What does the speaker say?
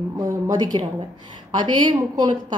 மதிக்கிறாங்க. அதே முக்கோணத்தை.